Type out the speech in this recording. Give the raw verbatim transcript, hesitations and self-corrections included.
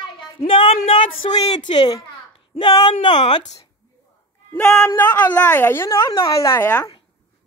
No, I'm not, sweetie. No, I'm not. No, I'm not a liar. You know I'm not a liar.